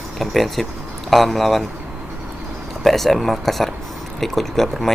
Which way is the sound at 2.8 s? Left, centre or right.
Centre.